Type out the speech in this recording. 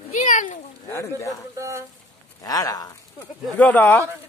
ఏడా? ఇదిగోడా.